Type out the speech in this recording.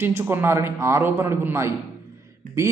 సృష్టించుకున్నారని ఆరోపణలు ఉన్నాయి.